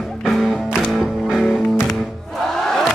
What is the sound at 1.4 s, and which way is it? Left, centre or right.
Music, centre.